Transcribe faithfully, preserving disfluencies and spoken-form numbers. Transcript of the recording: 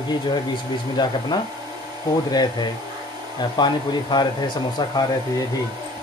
भी जो है बीच बीच में जाकर अपना कूद रहे थे, पानी पूरी खा रहे थे, समोसा खा रहे थे ये भी।